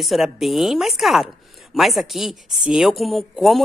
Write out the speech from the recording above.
Era bem mais caro. Mas aqui, se eu, como